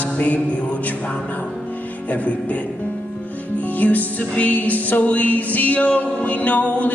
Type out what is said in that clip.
Baby will drown out every bit. It used to be so easy, oh, we know.